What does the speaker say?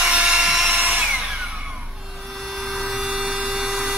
(no speech)